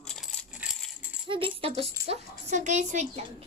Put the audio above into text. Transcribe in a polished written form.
So guys, tapos to. So guys, wait lang.